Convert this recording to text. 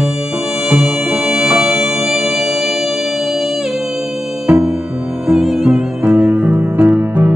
(no speech)